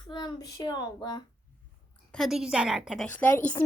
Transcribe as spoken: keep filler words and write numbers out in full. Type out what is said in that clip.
Bir şey oldu. Tadı güzel arkadaşlar. İsim